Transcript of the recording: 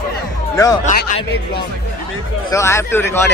No, I make vlog, so I have to record.